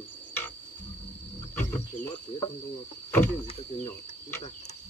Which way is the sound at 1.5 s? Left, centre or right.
Centre.